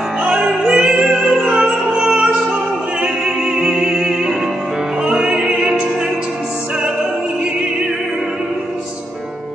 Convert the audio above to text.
I will not wash away my 27 years.